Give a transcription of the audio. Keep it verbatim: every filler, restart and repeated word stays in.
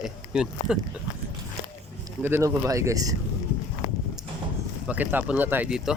Yun. Ang ganda ng babae, guys. Bakit tapon nga tayo dito?